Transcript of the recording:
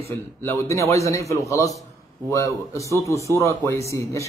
لو الدنيا بايظة نقفل وخلاص، والصوت والصورة كويسين. يا.